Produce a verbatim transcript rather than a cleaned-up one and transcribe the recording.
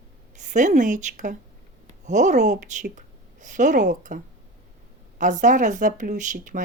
Синичка, горобчик, сорока. А зараз заплющіть.